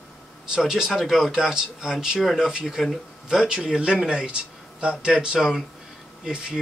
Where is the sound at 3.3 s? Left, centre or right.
Centre.